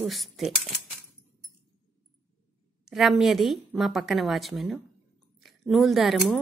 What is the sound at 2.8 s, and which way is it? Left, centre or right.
Speech, centre.